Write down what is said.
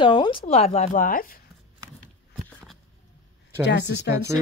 Stones, live, live, live. Jazz Dispensary.